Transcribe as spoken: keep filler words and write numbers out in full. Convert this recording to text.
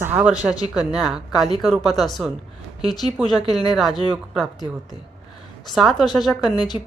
सहा वर्षाची कन्या कालिका रूपात असून हिची पूजा केल्याने राजयोग प्राप्ती होते. सात वर्षाच्या कन्येची.